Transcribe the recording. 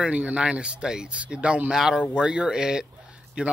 In the United States, it don't matter where you're at.